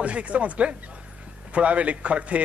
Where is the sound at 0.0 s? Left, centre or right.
Right.